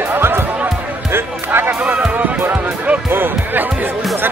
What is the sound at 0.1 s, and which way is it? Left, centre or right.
Music, right.